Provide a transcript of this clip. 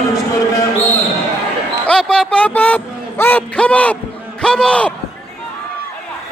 Up, up, up, up! Up, come up! Come up!